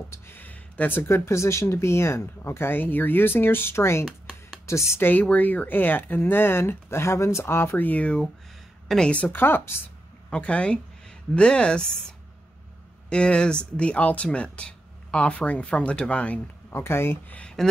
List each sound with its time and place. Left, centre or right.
0.3 s a sound: left
1.0 s speech: left
4.6 s speech: left
5.2 s speech: left
7.4 s speech: left
7.8 s speech: left
8.9 s a woman's voice: centre
9.3 s speech: left
10.3 s speech: left
13.1 s speech: centre
16.7 s speech: left
17.6 s speech: centre